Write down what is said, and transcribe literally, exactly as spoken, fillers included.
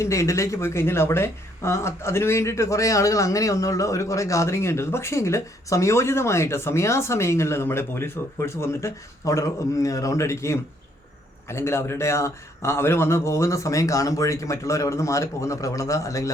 എൻഡിലേക്ക് പോയി കഴിഞ്ഞാൽ അവിടെ അതിന് വേണ്ടിയിട്ട് കുറേ ആളുകൾ അങ്ങനെ ഒന്നുള്ള ഒരു കുറേ ഗാദറിങ് ഉണ്ട്. പക്ഷേ എങ്കിൽ സമയോചിതമായിട്ട് സമയാസമയങ്ങളിൽ നമ്മുടെ പോലീസ് ഫോഴ്സ് വന്നിട്ട് അവിടെ റൗണ്ട് അടിക്കുകയും അല്ലെങ്കിൽ അവരുടെ ആ അവർ വന്ന് പോകുന്ന സമയം കാണുമ്പോഴേക്കും മറ്റുള്ളവർ അവിടെ നിന്ന് മാറിപ്പോകുന്ന പ്രവണത അല്ലെങ്കിൽ.